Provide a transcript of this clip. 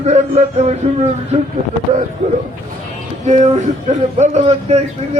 আল্লাহ, তুমি সুস্থতা দান করো। যে ওষুধ খেলে ভালো।